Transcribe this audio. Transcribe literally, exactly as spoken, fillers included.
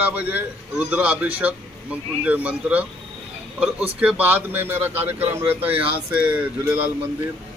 बजे रुद्र अभिषेक, मृत्युंजय मंत्र और उसके बाद में मेरा कार्यक्रम रहता है यहाँ से झूलेलाल मंदिर।